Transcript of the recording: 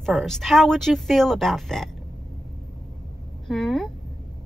First. How would you feel about that?